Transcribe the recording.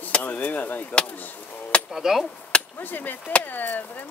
Non, mais même avant les cornes, là. Pardon? Moi, j'aimais vraiment.